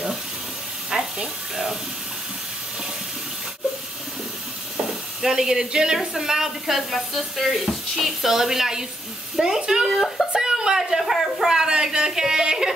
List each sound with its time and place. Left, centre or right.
0.8 s a sound: centre
5.2 s a woman's voice: centre
6.9 s a woman's voice: centre
9.8 s speech: centre
10.3 s a sound: centre
11.4 s a woman's voice: centre